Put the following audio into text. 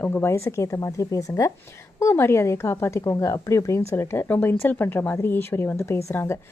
உங்கள் வயசுக்கு ஏற்ற மாதிரி பேசுங்க, உங்கள் மரியாதையை காப்பாற்றிக்கோங்க அப்படி இப்படின்னு சொல்லிட்டு ரொம்ப இன்சல்ட் பண்ணுற மாதிரி ஈஸ்வரி வந்து பேசுகிறாங்க.